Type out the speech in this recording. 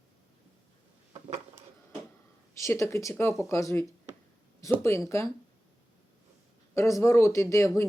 Ще таке цікаво показують. Зупинка. Розворот іде в